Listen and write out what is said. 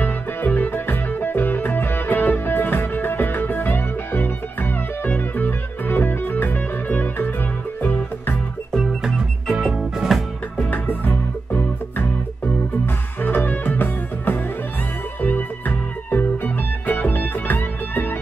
(no speech)